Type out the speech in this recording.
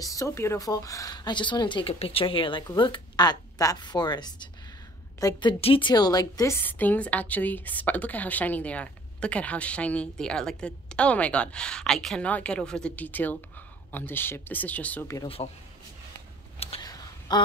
So beautiful. I just want to take a picture here. Like, look at that forest. Like the detail, like these things actually spark. Look at how shiny they are. Look at how shiny they are. Like the, oh my god, I cannot get over the detail on this ship. This is just so beautiful.